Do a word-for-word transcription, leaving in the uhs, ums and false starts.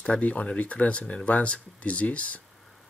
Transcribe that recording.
Study on recurrence and advanced disease.